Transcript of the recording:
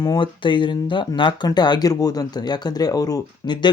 35ರಿಂದ 4 ಗಂಟೆ ಆಗಿರ್ಬೋದು ಅಂತ. ಯಾಕಂದರೆ ಅವರು ನಿದ್ದೆ.